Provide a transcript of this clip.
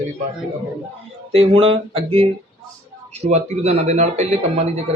وی پارٹی دا ہوؤ گا۔ تے ہن اگے شروعاتی رجحاناں دے نال پہلے کماں دی جیکر۔